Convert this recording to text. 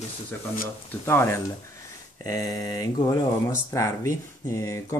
Questo secondo tutorial in cui volevo mostrarvi come.